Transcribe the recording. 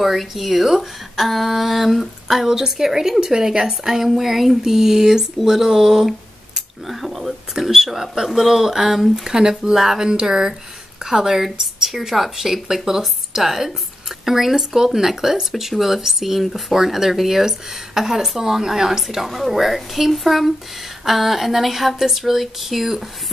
For you. I will just get right into it, I guess. I am wearing these little, I don't know how well it's going to show up, but little kind of lavender colored teardrop shaped like little studs. I'm wearing this gold necklace, which you will have seen before in other videos. I've had it so long I honestly don't remember where it came from. And then I have this really cute